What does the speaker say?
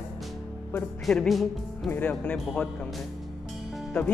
पर फिर भी मेरे अपने बहुत कम हैं। तभी।